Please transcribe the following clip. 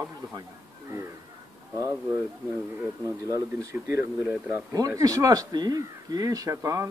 وی دکھائیاں۔ آپ اپنا جلال الدین سیوطی رحمۃ اللہ اعتراف کیتا۔ ہن اس واسطے کہ شیطان۔